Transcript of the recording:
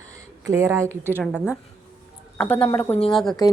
ക്ലിയറായി കിട്ടിയിട്ടുണ്ടെന്ന്. അപ്പം നമ്മുടെ കുഞ്ഞുങ്ങൾക്കൊക്കെ.